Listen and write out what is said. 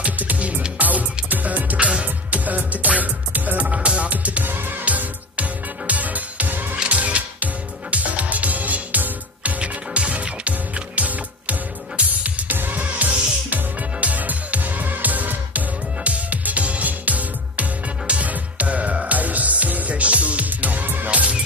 In, out, I think I should. No. No.